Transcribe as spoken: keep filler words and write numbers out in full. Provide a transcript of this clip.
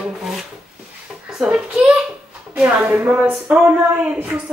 So. Okay. Ja, mit Mama ist... Oh nein, ich muss